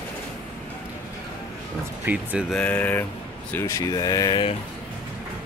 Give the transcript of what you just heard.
There's pizza there, sushi there.